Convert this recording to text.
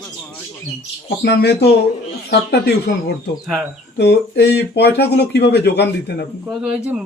আপনার মেয়ে তো 7টা টিউশন পড়তো। হ্যাঁ। তো এই পয়সাগুলো কিভাবে যোগান দিতেন আপনি? ওই যে।